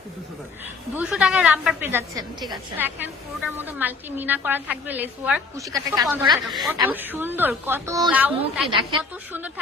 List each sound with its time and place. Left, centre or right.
0.9 s a woman's voice: centre
6.5 s a woman's voice: centre
8.7 s a woman's voice: centre